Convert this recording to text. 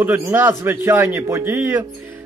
Будуть надзвичайні події.